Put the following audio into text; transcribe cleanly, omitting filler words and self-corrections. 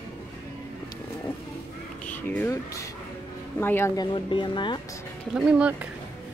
Cute. My youngin' would be in that. Okay, let me look.